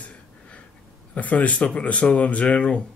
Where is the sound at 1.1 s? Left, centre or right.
Left.